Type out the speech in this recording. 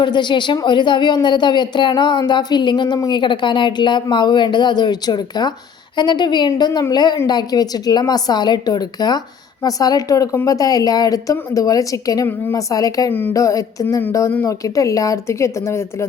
കൊടുത്ത ശേഷം ഒരു തവി ഒന്നര തവി എത്രയാണോ എന്താ ഫില്ലിംഗ് ഒന്ന് മുങ്ങിക്കിടക്കാനായിട്ടുള്ള മാവ് വേണ്ടത് അത് ഒഴിച്ചു കൊടുക്കുക. എന്നിട്ട് വീണ്ടും നമ്മൾ ഉണ്ടാക്കി വെച്ചിട്ടുള്ള മസാല ഇട്ട് കൊടുക്കുക. മസാല ഇട്ട് കൊടുക്കുമ്പോൾ എല്ലായിടത്തും ഇതുപോലെ ചിക്കനും മസാലയൊക്കെ ഉണ്ടോ എത്തുന്നുണ്ടോ എന്ന് നോക്കിയിട്ട് എല്ലായിടത്തേക്കും എത്തുന്ന വിധത്തിൽ.